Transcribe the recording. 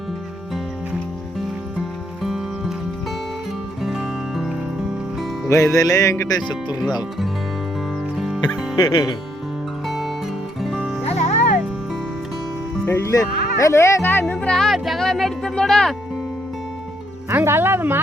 ವೈದಲೇ ವೆಂಕಟೇಶ ತುರ್ರಾವ್. ಇಲ್ಲೇ ಎಲ್ಲಿ ನಿಂದ್ರ ಜಗಳ ನಡೀತದ ನೋಡ. ಹಂಗಲ್ಲ ಅದು.